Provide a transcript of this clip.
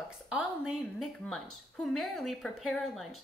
All named McMunch, who merrily prepare a lunch.